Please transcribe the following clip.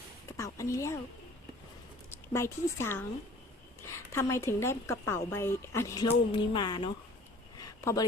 กระเป๋าอันนี้แล้ว ใบที่สอง ทำไมถึงได้กระเป๋าใบอันนี้โลมนี้มาเนาะ พอบริ